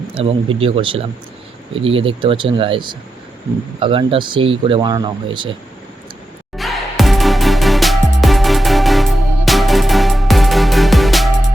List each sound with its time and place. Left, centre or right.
0.1 s speech: right
6.6 s music: centre